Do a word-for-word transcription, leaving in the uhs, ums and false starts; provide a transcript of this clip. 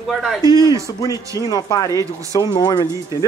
Guardadinho. Isso, bonitinho, numa parede, com o seu nome ali, entendeu?